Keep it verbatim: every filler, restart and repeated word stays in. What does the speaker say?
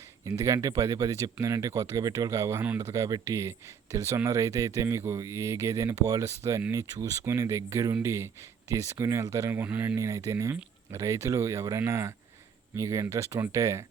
ఎందుకంటే పదే పదే చెప్తున్నానంటే కొత్తగా పెట్టే వాళ్ళకి అవగాహన ఉండదు కాబట్టి, తెలుసున్న రైతు అయితే మీకు ఏ గేదెని పాలు ఇస్తుందో అన్నీ చూసుకుని దగ్గరుండి తీసుకుని వెళ్తారనుకుంటున్నానండి నేనైతేని. రైతులు ఎవరైనా మీకు ఇంట్రెస్ట్ ఉంటే.